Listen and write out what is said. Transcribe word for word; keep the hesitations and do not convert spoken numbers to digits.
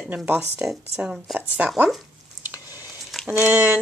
And embossed it. So that's that one. And then